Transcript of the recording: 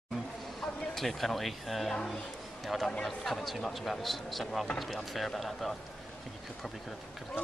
Clear penalty. I don't want to comment too much about this centre half. I think it's a bit unfair about that, but I think he probably could have done.